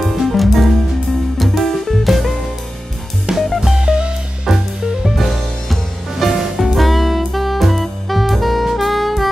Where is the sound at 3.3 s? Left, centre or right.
Right.